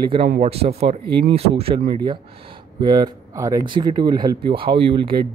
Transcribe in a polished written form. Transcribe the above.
Telegram, WhatsApp, or any social media, where our executive will help you how you will get